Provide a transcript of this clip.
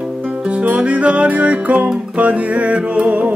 Solidario y compañero.